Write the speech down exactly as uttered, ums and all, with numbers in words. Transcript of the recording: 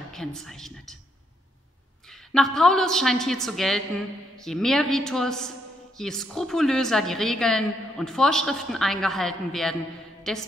Kennzeichnet. Nach Paulus scheint hier zu gelten, je mehr Ritus, je skrupulöser die Regeln und Vorschriften eingehalten werden, desto